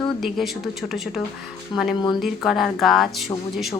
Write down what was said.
দিকে শুধু ছোট ছোট মানে মন্দির করার গাছ, সবুজে।